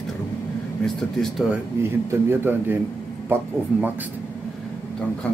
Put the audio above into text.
Drum. Wenn du das da wie hinter mir da in den Backofen machst, dann kann